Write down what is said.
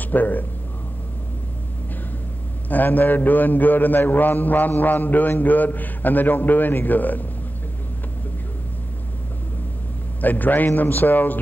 Spirit. And they're doing good, and they run, run, run, doing good, and they don't do any good. They drain themselves.